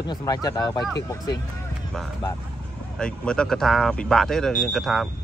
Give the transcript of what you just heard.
ខ្ញុំសម្រេចចិត្តវាយ kick boxing។ បាទ បាទ។ ហើយមើលទៅគិតថាពិបាកទេយើងគិតថា?